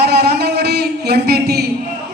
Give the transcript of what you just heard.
RR Annankudi MPT.